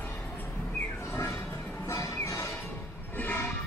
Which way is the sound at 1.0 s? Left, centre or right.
Left.